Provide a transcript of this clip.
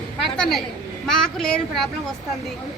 పడుతున్నాయి. మాకు లేని ప్రాబ్లం వస్తుంది.